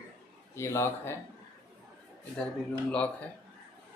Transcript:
ये लॉक है, इधर भी रूम लॉक है।